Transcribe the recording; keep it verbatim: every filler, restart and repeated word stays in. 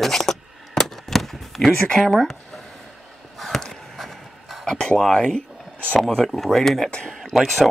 Use your camera. Apply some of it right in it, like so.